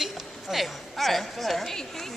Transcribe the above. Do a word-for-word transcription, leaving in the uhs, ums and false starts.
Hey, all right, go ahead. Hey, hey.